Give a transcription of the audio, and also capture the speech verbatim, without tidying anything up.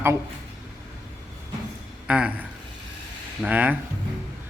เอา อ่า นะ